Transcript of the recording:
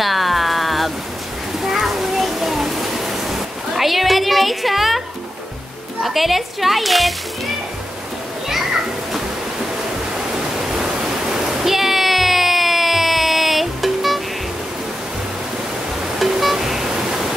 Job. Are you ready, Rachel? Okay, let's try it. Yay!